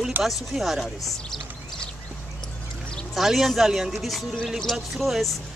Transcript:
პასუხი არ არის. ძალიან ძალიან დიდი სურვილი გვაქვს, რომ ეს.